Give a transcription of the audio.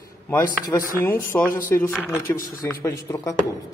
Mas se tivesse em um só, já seria o motivo suficiente para a gente trocar tudo.